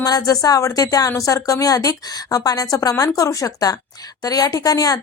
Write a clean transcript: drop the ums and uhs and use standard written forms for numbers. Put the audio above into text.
तुम्हाला जसं आवडते त्यानुसार कमी अधिक पाण्याचं प्रमाण करू शकता. तर या ठिकाणी.